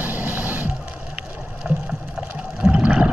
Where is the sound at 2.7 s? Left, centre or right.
Centre.